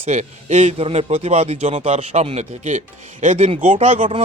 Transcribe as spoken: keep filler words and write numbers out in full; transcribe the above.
এই ধরনের প্রতিবাদী জনতার সামনে থেকে। এদিন গোটা ঘটনা।